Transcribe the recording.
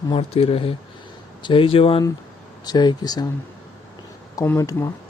મળતી રહે. જય જવાન, જય કિસાન. કોમેન્ટમાં.